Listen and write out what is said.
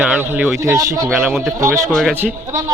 জানালখালী ঐতিহাসিক মেলার মধ্যে প্রবেশ করে গেছি।